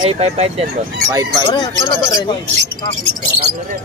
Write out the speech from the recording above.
Ay, 5-5 din, boss. 5-5.